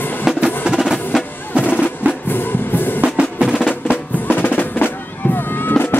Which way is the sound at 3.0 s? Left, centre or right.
Right.